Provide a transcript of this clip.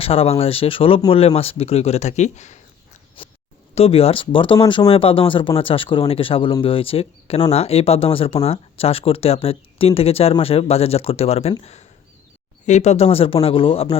সারা বাংলাদেশে সুলভ মূল্যে মাছ বিক্রয় করে থাকি। তো ভিউয়ার্স, বর্তমান সময়ে পাবদা মাছের পোনা চাষ করে অনেকে স্বাবলম্বী হয়েছে। কেননা এই পাবদা মাছের পোনা চাষ করতে আপনি 3 থেকে 4 মাসে বাজারজাত করতে পারবেন। এই পাবদা মাছের পোনাগুলো আপনার।